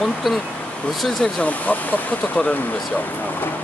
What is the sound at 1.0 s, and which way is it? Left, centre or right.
Speech, centre.